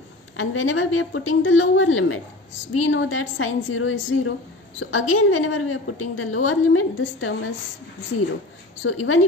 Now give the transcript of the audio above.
And whenever we are putting the lower limit, we know that sine 0 is 0. So again, whenever we are putting the lower limit, this term is 0. So even if